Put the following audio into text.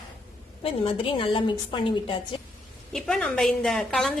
இப்போ இந்த மாதிரி நல்லா மிக்ஸ் பண்ணி விட்டாச்சு. இப்போ நம்ம இந்த கலந்து